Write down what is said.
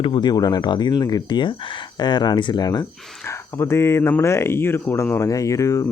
ഒരു പുതിയ കൂടാണ് കേട്ടോ. അതിൽ നിന്ന് കിട്ടിയ റാണീസിലാണ്. അപ്പോൾ ഇത് നമ്മൾ ഈ ഒരു കൂടെന്ന് പറഞ്ഞാൽ ഈ ഒരു